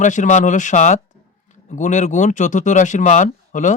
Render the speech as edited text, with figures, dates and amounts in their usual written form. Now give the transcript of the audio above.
রাশির মান হলো 7 গুণের গুণ চতুর্থ রাশির মান হলো।